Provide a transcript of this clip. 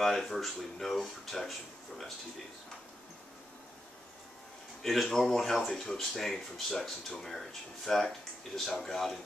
Provided virtually no protection from STDs. It is normal and healthy to abstain from sex until marriage. In fact, it is how God